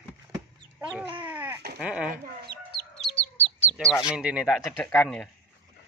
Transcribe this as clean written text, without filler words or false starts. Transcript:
Heeh. Coba Minti nih tak cedekkan ya.